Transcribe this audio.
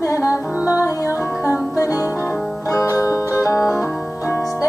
Of my own company. 'Cause